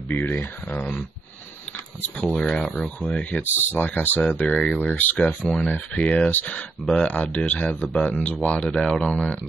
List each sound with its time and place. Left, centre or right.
0.1 s speech: left
2.3 s speech: centre; by 5.2 s left
5.4 s speech: centre